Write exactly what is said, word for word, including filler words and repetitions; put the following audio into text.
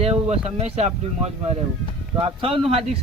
રહેવું, બસ હંમેશા આપણી મોજમાં રહેવું. તો આપ સૌનું હાર્દિક.